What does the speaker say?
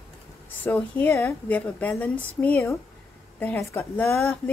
So here we have a balanced meal that has got lovely